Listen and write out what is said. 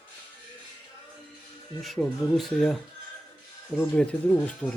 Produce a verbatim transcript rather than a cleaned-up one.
Ну що, беруся я робити другу сторону.